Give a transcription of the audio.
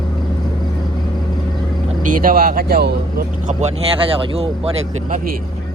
มันดีแต่ว่าเขาเจ้ารถขบวนแห่เขาเจ้าก็อยู่บ่ได้ขึ้นมาพี่